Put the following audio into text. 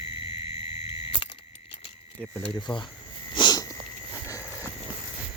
เก็บไปเลยดีกว่า